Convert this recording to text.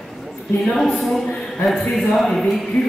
Les langues sont un trésor et véhiculent.